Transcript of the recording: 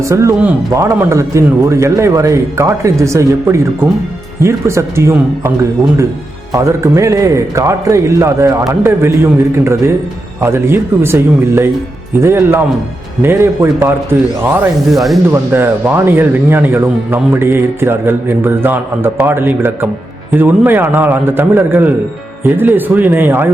செல்லும் வானமண்டலத்தின் ஒரு எல்லை வரை காற்றின் திசை எப்படி இருக்கும்? ஈர்ப்பு சக்தியும் அங்கு உண்டு. அதற்கு மேலே காற்றே இல்லாத அண்ட வெளியும் இருக்கின்றது. அதில் ஈர்ப்பு விசையும் இல்லை. இதையெல்லாம் நேரே போய் பார்த்து ஆராய்ந்து அறிந்து வந்த வானியல் விஞ்ஞானிகளும் நம்மிடையே இருக்கிறார்கள் என்பதுதான் அந்த பாடலின் விளக்கம். இது உண்மையானால் அந்த தமிழர்கள் எதிலே சூரியனை ஆய்வு